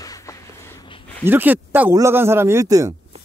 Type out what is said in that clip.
이렇게 딱 올라간 사람이 1등.